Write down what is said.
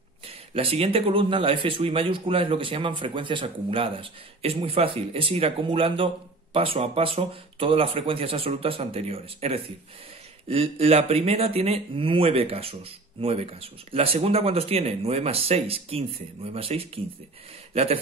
La siguiente columna, la F sub i mayúscula, es lo que se llaman frecuencias acumuladas. Es muy fácil, es ir acumulando paso a paso todas las frecuencias absolutas anteriores. Es decir, la primera tiene 9 casos, 9 casos. La segunda, ¿cuántos tiene? 9 más 6, 15. 9 más 6, 15. La tercera